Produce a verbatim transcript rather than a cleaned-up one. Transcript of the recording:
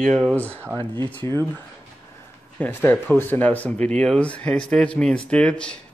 Videos on YouTube. I'm gonna start posting out some videos. Hey Stitch, me and Stitch.